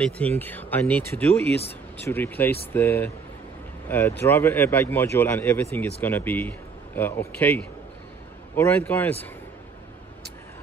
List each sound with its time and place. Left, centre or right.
0.4 s speech: centre